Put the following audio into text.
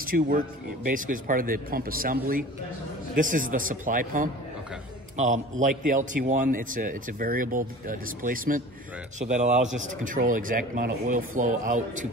Two work basically as part of the pump assembly. This is the supply pump. Okay. Like the LT1, it's a variable displacement. Right. So that allows us to control the exact amount of oil flow out to